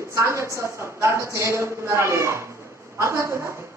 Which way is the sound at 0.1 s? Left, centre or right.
Right.